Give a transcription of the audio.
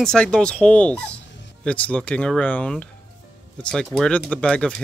Inside those holes. It's looking around. It's like, where did the bag of